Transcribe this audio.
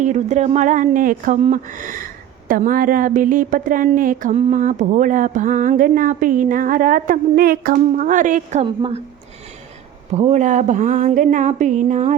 રુદ્રમાળાને ખમ્મા, તમારા બીલીપત્રને ખમ્મા, ભોળા ભાંગના પીનારા તમને ખમ્મા રે ખમ્મા, ભોળા ભાંગના પીનારા.